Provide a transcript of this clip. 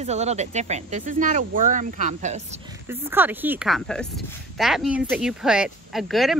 Is a little bit different. This is not a worm compost. This is called a heat compost. That means that you put a good